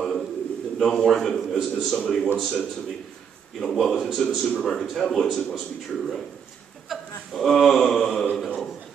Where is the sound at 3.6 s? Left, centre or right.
Centre.